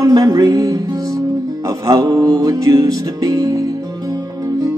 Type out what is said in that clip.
Memories of how it used to be.